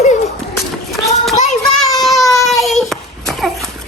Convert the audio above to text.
Bye bye.